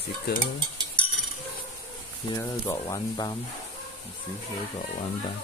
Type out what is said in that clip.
Sticker. Here got one bump. You see, here got one bump.